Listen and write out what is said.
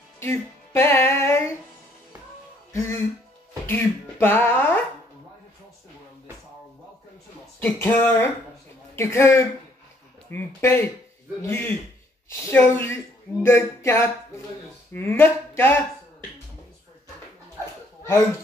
Du B, du ba, de K, B, U, so, the K, N, K.